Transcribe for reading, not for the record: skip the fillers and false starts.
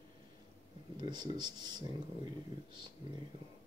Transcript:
This is single-use needle.